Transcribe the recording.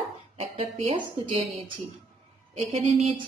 একটা পেঁয়াজ কুচিয়ে নিয়েছি। এখানে নিয়েছি।